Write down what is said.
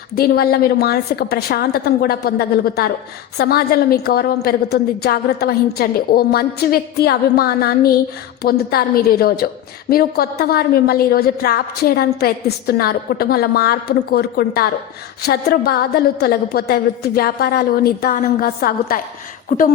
దీనివల్ల మీరు మానసిక ప్రశాంతతను కూడా పొందగలుగుతారు. సమాజంలో మీ గౌరవం పెరుగుతుంది. జాగ్రత్త వహించండి. ఓ మంచి వ్యక్తి అభిమానాన్ని పొందుతారు మీరు ఈరోజు. మీరు కొత్త వారు మిమ్మల్ని ఈరోజు ట్రాప్ చేయడానికి ప్రయత్నిస్తున్నారు. కుటుంబంలో మార్పును కోరుకుంటారు. శత్రు బాధలు తొలగిపోతాయి. వృత్తి వ్యాపారాలు నిదానంగా సాగుతాయి. కుటుంబ